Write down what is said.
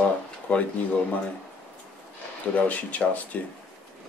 Kvalitní golmany do další části.